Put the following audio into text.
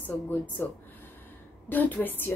So good. So don't waste your